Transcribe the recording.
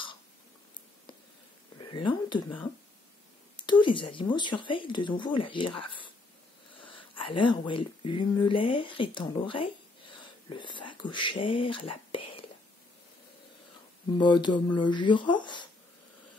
Le lendemain, tous les animaux surveillent de nouveau la girafe. À l'heure où elle hume l'air et tend l'oreille, le phacochère l'appelle. Madame la girafe,